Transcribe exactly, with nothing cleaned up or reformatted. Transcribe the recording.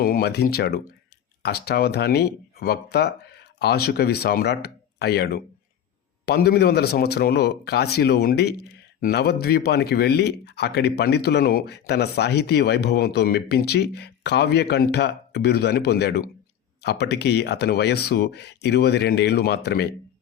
మధించాడు. అష్టావధాని, వక్త, ఆశుకవి సామ్రాట్ అయ్యాడు. పంతొమ్మిది వందల సంవత్సరంలో కాశీలో ఉండి నవద్వీపానికి వెళ్ళి అక్కడి పండితులను తన సాహితీ వైభవంతో మెప్పించి కావ్యకంఠ బిరుదాన్ని పొందాడు. అప్పటికి అతని వయస్సు ఇరవై రెండేళ్లు మాత్రమే.